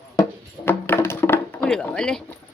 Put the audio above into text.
ওরে বাবালে।